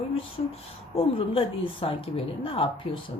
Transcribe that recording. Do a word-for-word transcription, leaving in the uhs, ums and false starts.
Koymuşsun. Umurumda değil sanki böyle. Ne yapıyorsan.